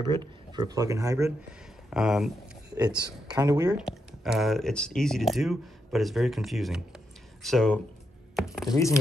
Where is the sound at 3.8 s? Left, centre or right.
Centre.